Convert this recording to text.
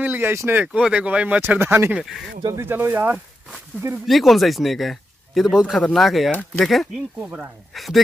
मिल गया स्नेक। वो देखो भाई मच्छरदानी में, जल्दी चलो यार। ये कौन सा स्नेक है? ये तो बहुत खतरनाक है यार। देखे किंग कोबरा है।